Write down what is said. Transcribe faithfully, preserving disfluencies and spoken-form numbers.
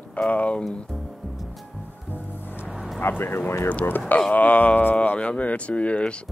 Um, I've been here one year, bro. Uh, I mean, I've been here two years.